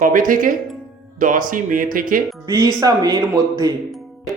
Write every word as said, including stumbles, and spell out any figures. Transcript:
কবে থেকে? দশই মে থেকে বিশা মের মধ্যে।